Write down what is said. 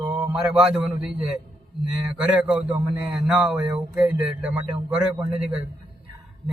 તો મારે બાંધવાનું થઈ જાય ને ઘરે કહું તો મને ન આવે એવું કહી દે, એટલે માટે હું ઘરે પણ નથી કહી.